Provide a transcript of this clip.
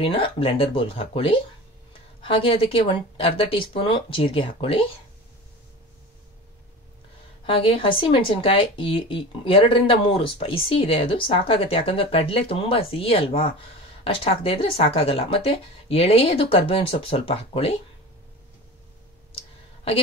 Blender ಬೌಲ್ಗೆ ಹಾಕ್ಕೊಳ್ಳಿ. ಹಾಗೆ ಅದಕ್ಕೆ ಅರ್ಧ ಟೀ ಸ್ಪೂನು ಜೀರಿಗೆ ಹಾಕ್ಕೊಳ್ಳಿ. ಹಾಗೆ ಹಸಿ ಮೆಣಸಿನ್ಕಾಯಿ 2ರಿಂದ 3 ಸ್ಪೈಸಿ ಇದೆ, ಅದು ಸಾಕಾಗತ್ತೆ. ಯಾಕಂದರೆ ಕಡಲೆ ತುಂಬ ಸಿಹಿ ಅಲ್ವಾ, ಅಷ್ಟು ಹಾಕದೇ ಇದ್ರೆ ಸಾಕಾಗಲ್ಲ. ಮತ್ತು ಎಳೆಯದು ಕರ್ಬೇವಿನ ಸೊಪ್ಪು ಸ್ವಲ್ಪ ಹಾಕ್ಕೊಳ್ಳಿ. ಹಾಗೆ.